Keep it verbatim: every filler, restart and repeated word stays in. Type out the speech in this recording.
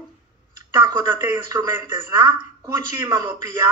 tako da te instrumente zna. Kući imamo pijano.